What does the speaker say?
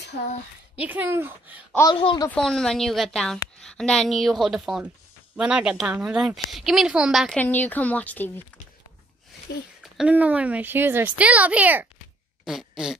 You can all hold the phone when you get down, and then you hold the phone when I get down, and then give me the phone back and you can watch TV. I don't know why my shoes are still up here.